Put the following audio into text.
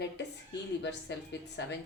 Let us heal yourself with seven.